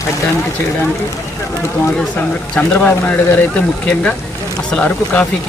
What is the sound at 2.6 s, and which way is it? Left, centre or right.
Speech, left.